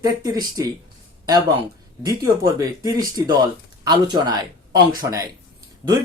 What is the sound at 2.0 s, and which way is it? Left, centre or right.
Speech, centre.